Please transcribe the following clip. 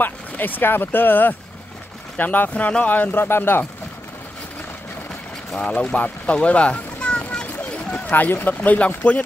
Excavator ចាំដល់ខ្នងនោះឲ្យរត់បានម្ដងបាទឥឡូវបាទទៅហើយបាទថាយើងដឹកដីឡើងពេញ។